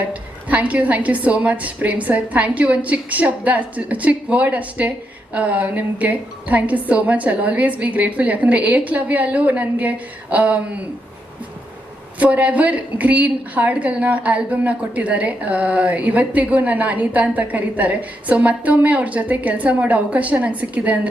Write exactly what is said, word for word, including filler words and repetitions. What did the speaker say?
Thank you, thank you so much Prem sir. Thank you. ಒಂದು ಚಿಕ್ಕ ಶಬ್ದ, ಚಿಕ್ಕ ವರ್ಡ್ ಅಷ್ಟೇ ನಿಮಗೆ. Thank you so much. I'll always be grateful, ಯಾಕಂದರೆ ಏಕ್ಲವ್ಯಲ್ಲೂ ನನಗೆ for ever green ಹಾಡುಗಳನ್ನ, ಆಲ್ಬಮ್ನ ಕೊಟ್ಟಿದ್ದಾರೆ. ಆ, ಇವತ್ತಿಗೂ ನನ್ನ ಅನಿತಾ ಅಂತ ಕರೀತಾರೆ. ಸೊ ಮತ್ತೊಮ್ಮೆ ಅವ್ರ ಜೊತೆ ಕೆಲಸ ಮಾಡೋ ಅವಕಾಶ ನಂಗೆ ಸಿಕ್ಕಿದೆ ಅಂದರೆ.